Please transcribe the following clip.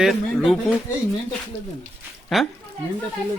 রূপু। এই মেনটা ফেলে দে না। হ্যাঁ। মেনটা ফেলে।